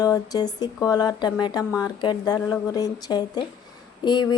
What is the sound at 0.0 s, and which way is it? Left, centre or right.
A woman's voice, centre.